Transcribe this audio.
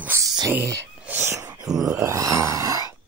Você.